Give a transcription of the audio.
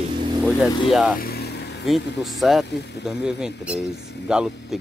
Hoje é dia 20/7/2023. Galo.